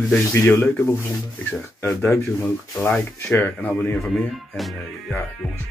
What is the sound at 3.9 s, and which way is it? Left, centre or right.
Speech, centre.